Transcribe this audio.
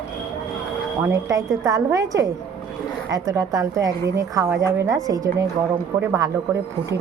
অনেকটাই তো তাল হয়েছে, এতটা তাল তো একদিনে খাওয়া যাবে না, সেই জন্যে গরম করে ভালো করে ফুটিয়ে।